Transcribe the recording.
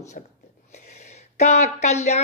सकते। का कल्याण।